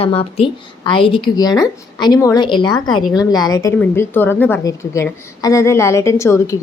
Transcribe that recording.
സമാപ്തി ആയിരിക്കുകയാണ്. അനുമോള് എല്ലാ കാര്യങ്ങളും ലാലേട്ടന് മുൻപിൽ തുറന്നു പറഞ്ഞിരിക്കുകയാണ്. അതായത് ലാലേട്ടൻ ചോദിക്കുക.